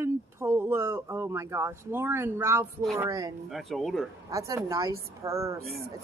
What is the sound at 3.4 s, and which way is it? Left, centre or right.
Speech, centre.